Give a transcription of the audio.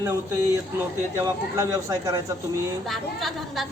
नव्हते, येत नव्हते, तेव्हा कुठला व्यवसाय करायचा तुम्ही? दारूचा धंदा.